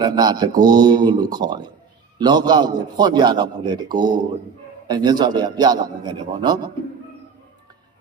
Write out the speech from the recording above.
ရဏတကိုလို့ခေါ်တယ်။လောကကိုဖွင့်ပြတော်မူတဲ့တကိုအဲမြတ်စွာဘုရားပြတော်မူခဲ့တယ်ပေါ့နော်။